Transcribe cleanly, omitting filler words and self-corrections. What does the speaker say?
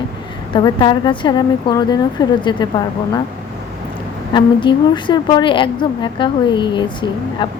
তবে তার কাছে আর আমি কোনোদিনও ফেরত যেতে পারবো না। আমি ডিভোর্সের পরে একদম একা হয়ে গিয়েছি।